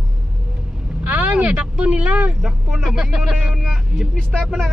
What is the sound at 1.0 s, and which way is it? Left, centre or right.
Vehicle, right.